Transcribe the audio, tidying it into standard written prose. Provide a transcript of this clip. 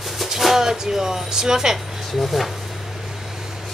チャージはしません。しません。